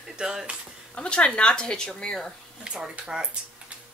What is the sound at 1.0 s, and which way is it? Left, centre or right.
A woman's voice, left.